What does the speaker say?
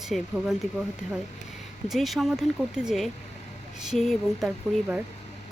ভোগান্তি পোহাতে হয়। যেই সমাধান করতে যেয়ে সে এবং তার পরিবার।